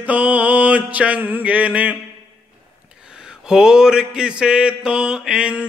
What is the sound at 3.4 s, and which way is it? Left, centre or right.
Mantra, centre.